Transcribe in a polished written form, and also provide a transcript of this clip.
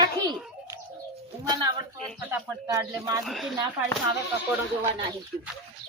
રાખી ઉમાન આવડતું હોય ફટાફટ કાઢ લે. માજી ના પાડી તો હવે કકોડો જોવા નાહી ગયું.